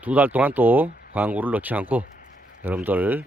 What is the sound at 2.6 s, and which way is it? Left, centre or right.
Speech, centre.